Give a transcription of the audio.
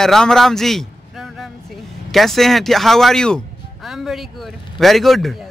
Ram Ram ji. Ram Ram ji. कैसे हैं? How are you? I am very good. Very good.